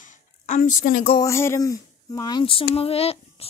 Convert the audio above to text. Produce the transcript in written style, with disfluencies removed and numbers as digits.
I'm just gonna go ahead and mine some of it.